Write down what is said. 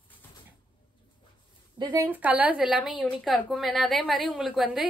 Designs, colours எல்லாமே யூனிக்காக இருக்கும். ஏன்னா அதே மாதிரி உங்களுக்கு வந்து